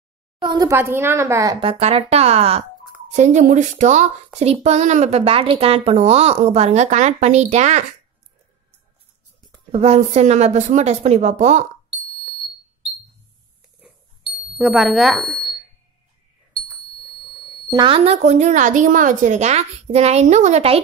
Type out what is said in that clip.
இப்போ வந்து பார்த்தீங்கன்னா நம்ம இப்போ கரெக்டாக செஞ்சு முடிச்சிட்டோம். சரி, இப்போ வந்து நம்ம இப்போ பேட்டரி கனெக்ட் பண்ணுவோம். உங்கள் பாருங்கள், கனெக்ட் பண்ணிட்டேன். இப்போ பாருங்க, சரி நம்ம இப்போ சும்மா டெஸ்ட் பண்ணி பார்ப்போம். இங்கே பாருங்கள், நான் தான் கொஞ்சம் அதிகமாக வச்சுருக்கேன். இதை நான் இன்னும் கொஞ்சம் டைட்